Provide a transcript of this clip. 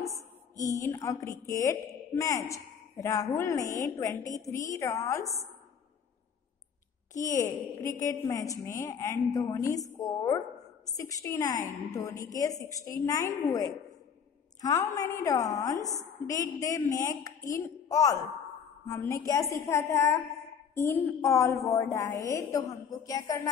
In a cricket match. Rahul ने 23 runs किए cricket match में and Dhoni scored 69. Dhoni के 69 हुए। How many runs did they make in all? हमने क्या सीखा था? In all word आए तो हमको क्या करना?